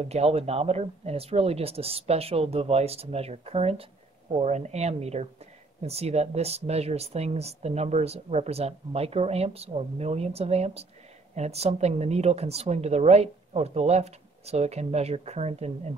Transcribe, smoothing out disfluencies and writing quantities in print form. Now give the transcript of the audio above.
Galvanometer, and it's really just a special device to measure current, or an ammeter. You can see that this measures things, the numbers represent microamps or millions of amps, and it's something the needle can swing to the right or to the left, so it can measure current in